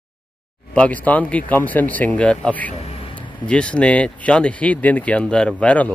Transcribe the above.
पाकिस्तान की कमसिन सिंगर अफशां, जिसने चंद ही दिन के अंदर वायरल।